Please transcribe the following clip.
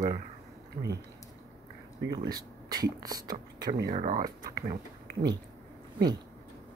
Me. You got this tit stuff coming out of eye. Fucking hell. Me. Me.